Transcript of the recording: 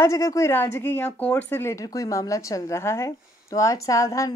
आज अगर कोई राजकीय या कोर्ट से रिलेटेड कोई मामला चल रहा है तो आज सावधान।